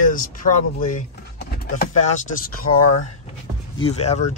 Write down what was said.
Is probably the fastest car you've ever